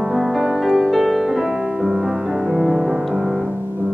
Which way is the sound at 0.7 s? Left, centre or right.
Centre.